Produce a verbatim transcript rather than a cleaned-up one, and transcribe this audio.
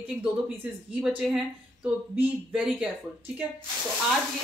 एक एक दो दो पीसेस ही बचे हैं, तो be very careful, ठीक है। तो आज ये।